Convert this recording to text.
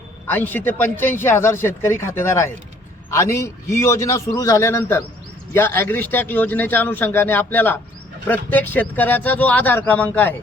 80 ते 85 हजार शेतकरी खातेदार आहेत आणि ही योजना सुरू झाल्यानंतर या ॲग्रीस्टॅक योजनेच्या अनुषंगाने आपल्याला प्रत्येक शेतकऱ्याचा जो आधार क्रमांक आहे.